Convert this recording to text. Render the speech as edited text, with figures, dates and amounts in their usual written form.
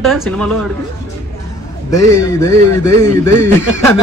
సినిమాలో వాడికి they they they they.